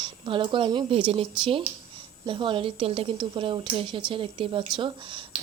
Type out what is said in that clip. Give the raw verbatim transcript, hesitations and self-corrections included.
ভালো করে আমি ভেজে নিচ্ছি। দেখো অলরেডি তেলটা কিন্তু উপরে উঠে এসেছে, দেখতেই পাচ্ছ।